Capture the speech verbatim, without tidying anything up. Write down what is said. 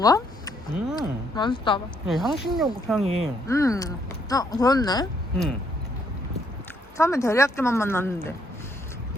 음. 맛있다. 네, 향신료 향이. 음. 어, 그렇네. 음. 처음엔 데리야끼 맛만 났는데.